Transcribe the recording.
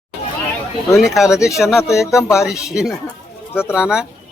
दोन्ही खायला दीक्षा ना तर एकदम भारी शीन जत्राना.